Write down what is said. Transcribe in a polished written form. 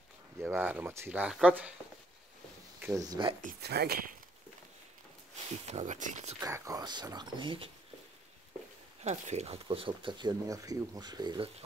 Ugye várom a cilákat. Közben itt meg a cicukák alszanak még. Hát 5:30-kor szoktak jönni a fiúk, most 4:30.